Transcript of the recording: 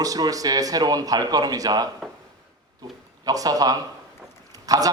롤스로이스의 새로운 발걸음이자 또 역사상 가장